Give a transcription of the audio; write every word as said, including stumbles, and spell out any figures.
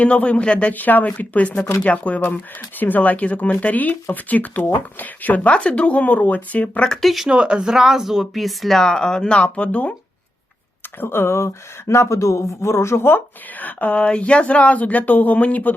Новим глядачам і підписникам дякую вам всім за лайки і за коментарі в TikTok, що у двадцять другому році, практично зразу після е, нападу, е, нападу ворожого, е, я зразу для того мені.